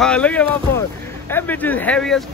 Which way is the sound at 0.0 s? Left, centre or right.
Centre.